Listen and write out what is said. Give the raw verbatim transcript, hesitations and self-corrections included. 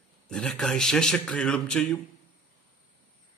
നിനക്കായി ശേഷക്രിയകളും ചെയ്യും.